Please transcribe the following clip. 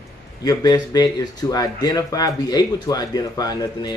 Your best bet is to identify, be able to identify nothing.